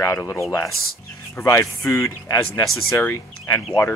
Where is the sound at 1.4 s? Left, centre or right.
Left.